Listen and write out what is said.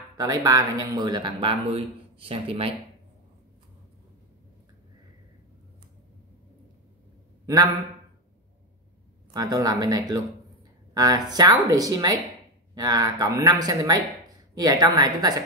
Ta lấy 3 này nhân 10 là bằng 30 cm. 5, tôi làm bên này luôn. 6 decimet cộng 5 cm. Như vậy trong này chúng ta sẽ